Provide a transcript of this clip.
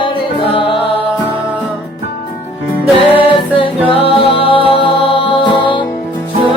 내 생명.